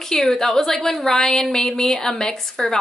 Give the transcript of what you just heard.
Cute. That was like when Ryan made me a mix for